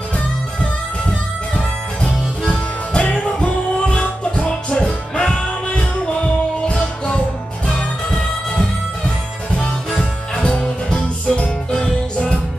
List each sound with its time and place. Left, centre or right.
2.0 s music: left
10.3 s music: left